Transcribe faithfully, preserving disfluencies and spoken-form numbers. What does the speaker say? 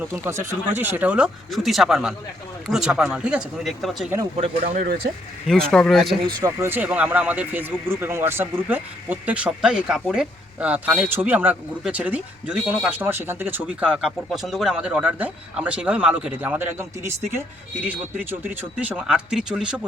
নতুন কনসেপ্ট শুরু করেছি, সেটা হলো সুতি ছাপার মাল, পুরো ছাপার মাল, ঠিক আছে? তুমি দেখতে পাচ্ছ এখানে উপরে গোডাউনে রয়েছে। হিউজ স্টক রয়েছে। হিউজ স্টক রয়েছে এবং আমরা আমাদের ফেসবুক গ্রুপ এবং হোয়াটসঅ্যাপ গ্রুপে প্রত্যেক সপ্তাহে এই কাপড়ের আহ, থানের ছবি আমরা গ্রুপে ছেড়ে দিই। যদি কোনো কাস্টমার সেখান থেকে ছবি কা- কাপড় পছন্দ করে আমাদের অর্ডার দেয়, আমরা সেইভাবে মালও কেটে দিই। আমাদের একদম তিরিশ থেকে তিরিশ, বত্রিশ, চৌত্রিশ, ছত্রিশ এবং আটত্রিশ, চল্লিশশো।